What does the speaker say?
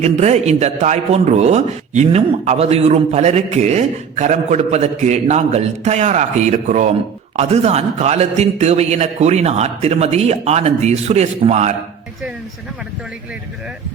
இந்த தாய் போன்று இன்னும் அவதியுறும் பலருக்கு கரம் கொடுப்பதற்கு நாங்கள் தயாராக இருக்கிறோம். அதுதான் காலத்தின் தேவை என கூறினார் திருமதி ஆனந்தி சுரேஷ்குமார். சொன்னால் மடத்தோழிகள் இருக்கிற.